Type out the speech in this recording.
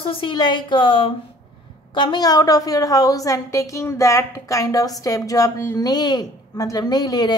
See like coming out of your house and taking that kind of step जो आप नहीं, मतलब नहीं ले रहे।